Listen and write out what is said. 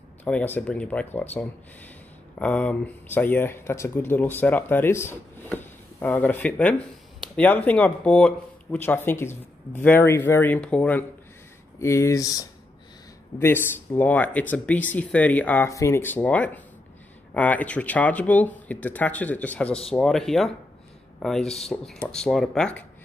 I think I said bring your brake lights on. So yeah, that's a good little setup, that is. I've got to fit them. The other thing I bought, which I think is very, very important, is this light. It's a BC30R Phoenix light. It's rechargeable. It detaches. It just has a slider here. You just like slide it back.